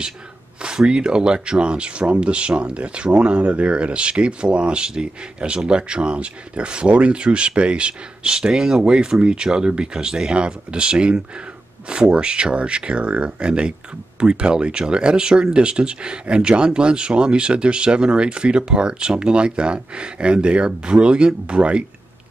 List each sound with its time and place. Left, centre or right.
0.6 s speech: centre